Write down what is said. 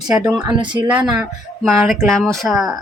Masyadong ano sila na mareklamo sa.